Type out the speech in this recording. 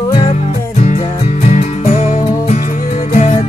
Up and down, all through the